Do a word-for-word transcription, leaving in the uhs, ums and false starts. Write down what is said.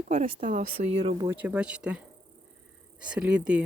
Використала в своїй роботі, бачите, сліди.